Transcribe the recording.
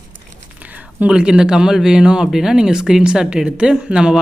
உங்களுக்கு இந்த கம்மல் வேணும் அப்படின்னா நீங்கள் ஸ்க்ரீன்ஷாட் எடுத்து நம்ம.